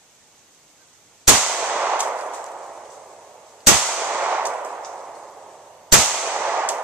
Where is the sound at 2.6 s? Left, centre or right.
Centre.